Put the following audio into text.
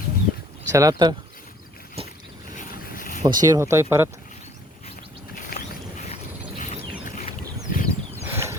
चला तर, उशीर होतोय परत.